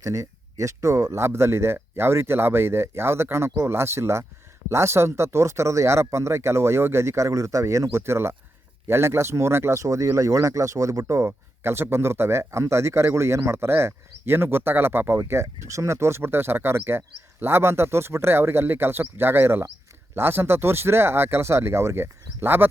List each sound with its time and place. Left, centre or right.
0.0 s speech: right
15.2 s speech: right